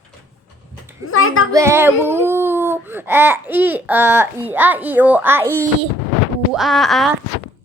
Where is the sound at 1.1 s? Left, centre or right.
Left.